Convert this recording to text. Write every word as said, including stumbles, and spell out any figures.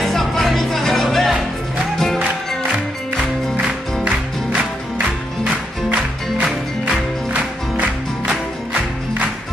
Esas palmitas de los.